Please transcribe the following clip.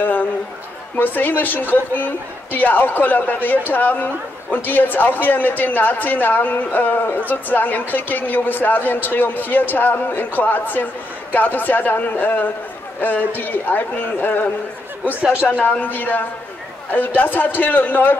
Muslimischen Gruppen, die ja auch kollaboriert haben und die jetzt auch wieder mit den Nazi-Namen sozusagen im Krieg gegen Jugoslawien triumphiert haben. In Kroatien gab es ja dann die alten Ustascha-Namen wieder. Also das hat Hill und Nold